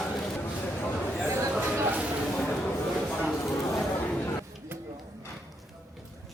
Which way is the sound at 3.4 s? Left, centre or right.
Left.